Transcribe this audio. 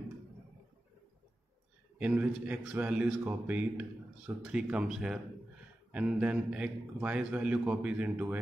In which x value is copied, so 3 comes here, and then y's value copies into